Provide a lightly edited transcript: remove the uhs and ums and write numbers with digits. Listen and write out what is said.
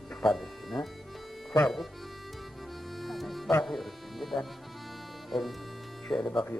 Pardesüsünü serdik. Bakıyoruz şimdi, ben şöyle bakıyorum.